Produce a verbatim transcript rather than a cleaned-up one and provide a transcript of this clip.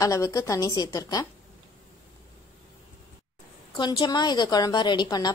அளவுக்கு தண்ணி சேர்த்துருக்கேன். கொஞ்சமாக இதை குழம்பா ரெடி பண்ணால்.